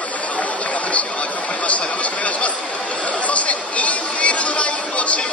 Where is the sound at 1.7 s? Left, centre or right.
Left.